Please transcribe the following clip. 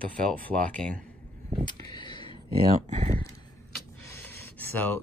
The felt flocking. Yep. So